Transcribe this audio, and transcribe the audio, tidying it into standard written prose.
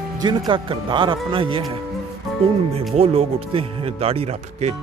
जिनका किरदार अपना ये है, उनमें वो लोग उठते हैं दाढ़ी रख के।